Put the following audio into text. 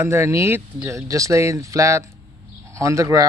Underneath, just laying flat on the ground.